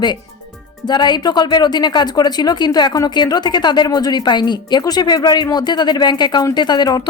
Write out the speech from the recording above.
যারা এই প্রকল্পের অধীনে কাজ করেছিল কিন্তু এখনও কেন্দ্র থেকে তাদের মজুরি পায়নি, 21শে ফেব্রুয়ারির মধ্যে তাদের ব্যাংক অ্যাকাউন্টে তাদের অর্থ।